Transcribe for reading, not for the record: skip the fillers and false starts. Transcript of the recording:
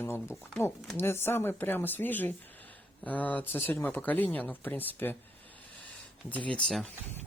Ноутбук. Ну, не саме прямо свіжий. Це сьоме покоління, ну, в принципі, дивіться.